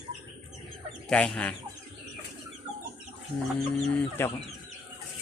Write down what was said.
ใจหาย เจ้า